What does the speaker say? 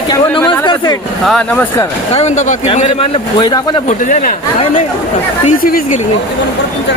हो, नमस्कार सेठ. हा, नमस्कार. काय म्हणता बाकी? कॅमेरामॅनला वही दाखवा ना, फोटो द्या ना. काय नाही, 320 गेली.